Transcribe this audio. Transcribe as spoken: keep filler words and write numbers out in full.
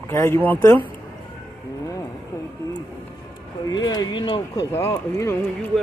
Okay, you want them? Yeah, okay, these. So yeah, you know, cause I, you know, when you wear.